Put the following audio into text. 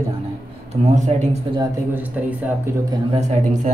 जाना है। तो मोर सेटिंग्स पे जाते ही कुछ इस तरीके से आपकी जो कैमरा सेटिंग्स है।